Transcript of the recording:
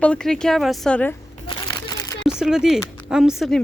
Balık kreker var sarı. Mısırlı değil. Ha, mısırlıymış.